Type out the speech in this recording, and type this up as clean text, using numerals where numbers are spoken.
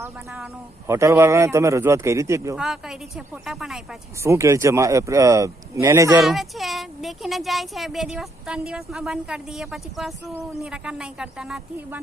બનાવવાનું. હોટલ વાળાને તમે રજૂઆત કરી હતી એક? હા, કરી છે, ફોટા પણ આપ્યા છે. શું કહે છે મેનેજર? આવે છે, દેખીને જાય છે, 2 દિવસ 3 દિવસમાં બંધ કરી દઈએ, પછી કશું નિરાકરણ નહીં કરતા, નથી બંધ.